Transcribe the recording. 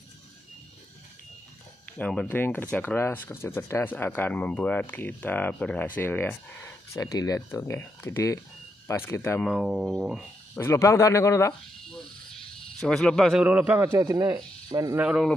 Yang penting kerja keras, kerja cerdas akan membuat kita berhasil ya. Bisa dilihat tuh ya. Jadi pas kita mau wis lubang ta ning kono ta? Sing wis lubang, sing urung lubang aja dine nek urung.